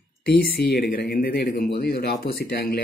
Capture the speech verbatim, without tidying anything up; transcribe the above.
DC எடுக்கிறேன். இந்த இதை எடுக்கும்போது இதோட ஆப்போசிட் ஆங்கிள்.